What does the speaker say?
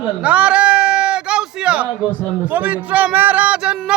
নারে গাউসিয়া, পবিত্র মেরাজের।